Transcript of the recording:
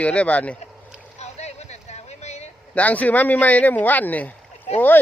เลยบาดนี่ เอาได้วันนั้นด่างไม่ไหมเนี่ย ด่างซื้อมาใหม่ๆในหมู่บ้านนี่โอ้ย